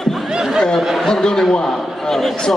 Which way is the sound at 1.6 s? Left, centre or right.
Centre.